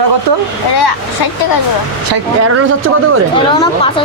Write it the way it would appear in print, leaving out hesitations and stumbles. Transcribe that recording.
কত? এটা 60 টাকা জোড়া। 60। অ্যারোল হচ্ছে কত করে? এটা না 5।